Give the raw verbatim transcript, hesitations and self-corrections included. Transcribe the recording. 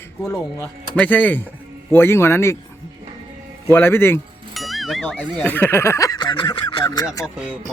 กลัวหลงเหรอ ไม่ใช่ กลัวยิ่งกว่านั้นอีก กลัวอะไรพี่ติง แล้วก็ไอ้นี่อะพี่ตอนนี้ตอนนี้ก็คือ